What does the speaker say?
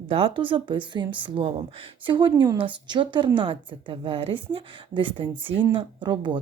Дату записуємо словом. Сьогодні у нас 14 вересня, дистанційна робота.